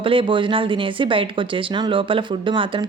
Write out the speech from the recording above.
లోపలే భోజనాలు తినేసి బయటకు వచ్చేసినాం. లోపల ఫుడ్ మాత్రం.